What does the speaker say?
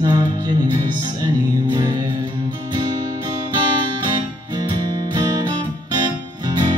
Not getting us anywhere.